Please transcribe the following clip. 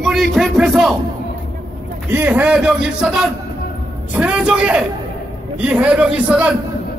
군이 개입해서 이 해병 1사단 최종의 이 해병 1사단.